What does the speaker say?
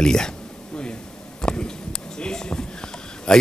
Muy bien.